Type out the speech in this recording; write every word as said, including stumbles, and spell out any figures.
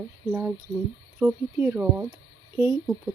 নাগিন প্রভৃতি হ্রদ এই।